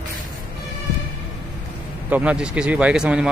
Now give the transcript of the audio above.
तो अपना जिस किसी भी भाई के समझ में।